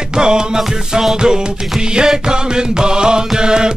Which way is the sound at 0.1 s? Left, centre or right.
Right.